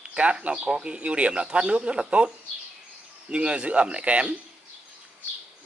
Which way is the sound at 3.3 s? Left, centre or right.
Right.